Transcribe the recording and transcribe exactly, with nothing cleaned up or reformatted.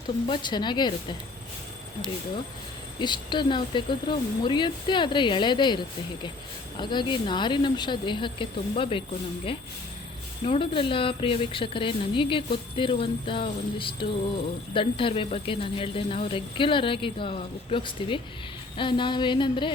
ತುಂಬ ಚೆನ್ನಾಗೇ ಇರುತ್ತೆ ನೋಡಿ. ಇದು ಇಷ್ಟು ನಾವು ತೆಗೆದ್ರೂ ಮುರಿಯುತ್ತೆ, ಆದರೆ ಎಳೆದೇ ಇರುತ್ತೆ ಹೀಗೆ. ಹಾಗಾಗಿ ನಾರಿನಂಶ ದೇಹಕ್ಕೆ ತುಂಬ ಬೇಕು ನಮಗೆ. ನೋಡಿದ್ರಲ್ಲ ಪ್ರಿಯ ವೀಕ್ಷಕರೇ, ನನಗೆ ಗೊತ್ತಿರುವಂಥ ಒಂದಿಷ್ಟು ದಂಟರ್ವೆ ಬಗ್ಗೆ ನಾನು ಹೇಳಿದೆ. ನಾವು ರೆಗ್ಯುಲರಾಗಿ ಇದು ಉಪಯೋಗಿಸ್ತೀವಿ. ನಾವೇನೆಂದರೆ.